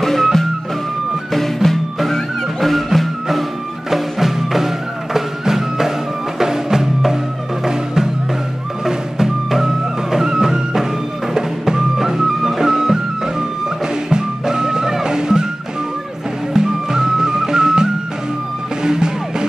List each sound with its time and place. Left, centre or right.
0.0 s music: centre
14.0 s music: right
16.5 s music: centre